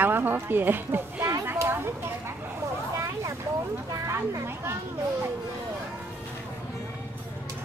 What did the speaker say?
Quá hốt về. Một cái là 4 cái mà có 10 ngàn.